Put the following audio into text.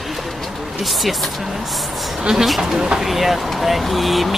Естественность. Очень было приятно. И